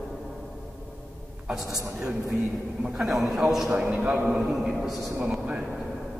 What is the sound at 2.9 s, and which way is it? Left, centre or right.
Speech, centre.